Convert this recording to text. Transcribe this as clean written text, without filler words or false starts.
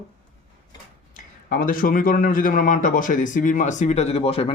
আমাদের সমীকরণের যদি আমরা মানটা বসাই দিই, সিবিটা যদি বসাই, মানে।